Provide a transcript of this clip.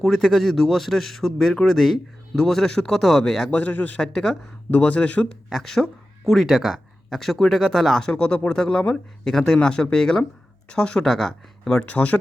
থেকে যদি 2 বছরের সুদ বের করে দেই, 2 বছরের সুদ কত হবে? এক বছরের সুদ 60 টাকা, 2 বছরের সুদ 120 টাকা। 120 টাকা, তাহলে আসল কত পড়ে থাকলো আমার? এখান থেকে আমি আসল পেয়ে গেলাম 600 টাকা। এবার 600।